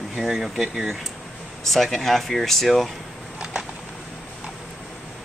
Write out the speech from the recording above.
From here you'll get your second half of your seal.